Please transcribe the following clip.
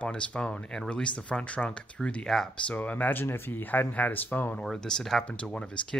On his phone and release the front trunk through the app. So imagine if he hadn't had his phone or this had happened to one of his kids.